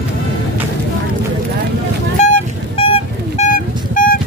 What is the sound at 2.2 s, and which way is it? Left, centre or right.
Vehicle, left.